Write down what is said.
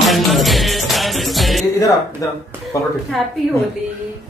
इधर आओ, इधर आओ, पकड़ो। हैप्पी होली।